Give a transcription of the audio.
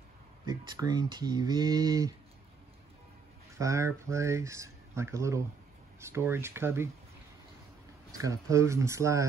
Big screen TV, fireplace, like a little storage cubby. It's got a pose and slide.